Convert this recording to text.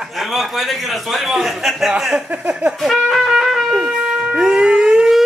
Има кой да ги разсоли малко.